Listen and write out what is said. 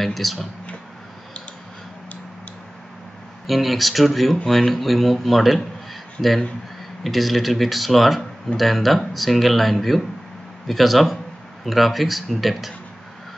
Like this one. In extrude view, when we move model, then it is little bit slower than the single line view because of graphics depth.